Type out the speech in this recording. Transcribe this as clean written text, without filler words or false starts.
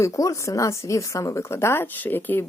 І курс в нас вів саме викладач, який